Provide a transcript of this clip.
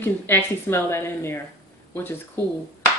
You can actually smell that in there, which is cool.